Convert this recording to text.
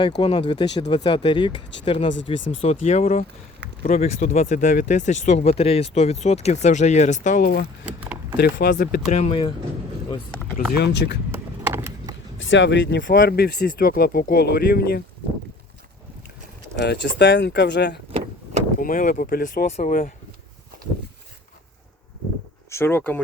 Ікона, 2020 рік, 14 800 євро, пробіг 129 тисяч, сох батареї 100%, це вже є рестайлова, три фази підтримує. Ось розйомчик. Вся в рідній фарбі, всі стекла по колу рівні. Чистенька вже, помили, попилісосили. Широка.